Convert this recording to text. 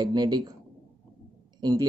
Magnetic.